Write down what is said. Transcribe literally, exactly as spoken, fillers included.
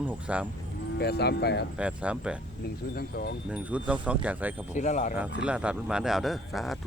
หกสาม แปดสามแปด แปดสามแปด หนึ่งศูนย์สองสอง หนึ่งศูนย์สองสองจากไสครับผม ศิลาลาดครับ ศิลาลาดมันมาได้เอาเด้อสาธุ